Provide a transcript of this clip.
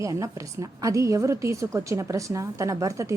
అన్న ప్రశ్న. అది ఎవరు తీసుకొచ్చిన ప్రశ్న? తన భర్త.